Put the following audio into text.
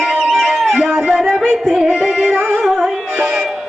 யார் வரவை தேடுகிறாய்?